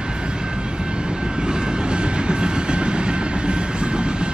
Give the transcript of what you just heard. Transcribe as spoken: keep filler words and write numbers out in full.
(no speech)